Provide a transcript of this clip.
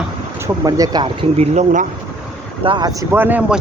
ชมบรรยากาศเครื่องบินลงเนาะ เราอาจสิบ่แนมบ่